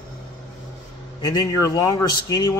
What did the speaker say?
And then your longer skinny one.